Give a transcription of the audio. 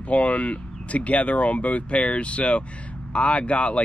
Together on both pairs, so I got like